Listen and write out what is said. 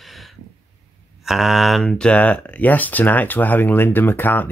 And yes, tonight we're having Linda McCartney.